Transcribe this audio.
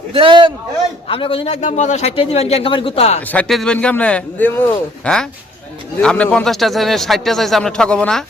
দেন। আপনি কোনদিন একদম মজা 60 দিবেন কেন খাবার গুতা। 60 দিবেন কেমনে? দিমু। হ্যাঁ, আপনি 50টা চাইলে 60টা চাইছে, আপনি ঠকাবো না।